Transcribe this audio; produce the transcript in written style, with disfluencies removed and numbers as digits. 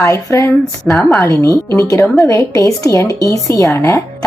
Hi friends, நான் மாலினி. இன்னைக்கு ரொம்பவே டேஸ்டி அண்ட் ஈஸியான